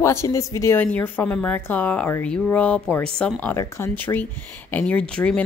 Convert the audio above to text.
Watching this video and you're from America or Europe or some other country and you're dreaming.